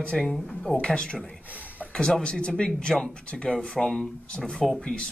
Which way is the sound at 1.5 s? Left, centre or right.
Right.